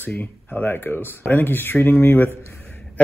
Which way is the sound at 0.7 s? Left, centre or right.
Left.